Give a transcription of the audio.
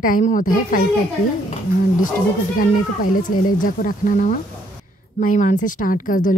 Time होता है 5:30। Distribute करने को पहले ले ले जाको रखना ना, मैं वहाँ से स्टार्ट कर दो।